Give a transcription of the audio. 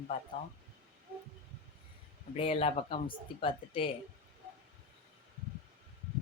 பார்த்தோம். அப்படியே எல்லா பக்கமும் சுற்றி பார்த்துட்டு.